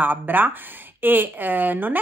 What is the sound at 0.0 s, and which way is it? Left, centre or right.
A woman's voice, right.